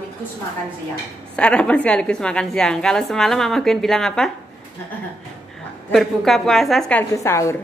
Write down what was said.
Sekaligus makan siang. Sarapan sekaligus makan siang. Kalau semalam Mama Gwen bilang apa? Berbuka puasa sekaligus sahur.